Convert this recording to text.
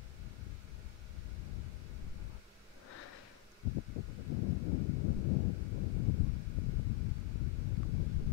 (no speech)